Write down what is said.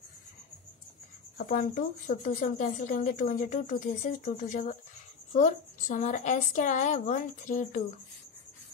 Upon 2। सो 2 से हम cancel करेंगे, 2 1 2, 2 3 6, 2 2 4। सो हमारा एस क्या आया 132।